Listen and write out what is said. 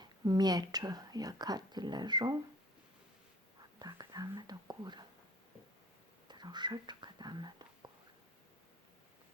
Mieczy, jak karty leżą. O tak damy do góry. Troszeczkę damy do góry.